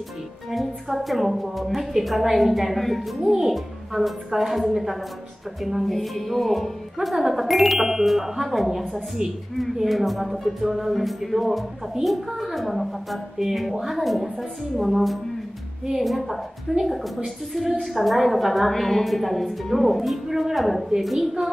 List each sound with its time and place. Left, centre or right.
0.5 s a woman's voice: centre
3.2 s a child's voice: centre
3.4 s a woman's voice: centre
7.3 s music: centre
8.0 s a woman's voice: centre